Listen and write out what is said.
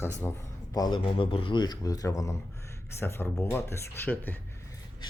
Знов палимо ми буржуєчку, бо треба нам все фарбувати, сушити.